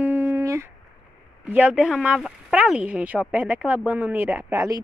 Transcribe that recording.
E ela derramava pra ali, gente, ó, perto daquela bananeira pra ali.